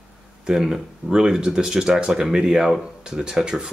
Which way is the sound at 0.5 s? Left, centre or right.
Centre.